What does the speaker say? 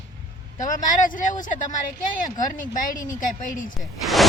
તમે બહાર જ રહેવું છે, તમારે ક્યાં અહીંયા ઘરની બાયડીની કાંઈ પડી છે?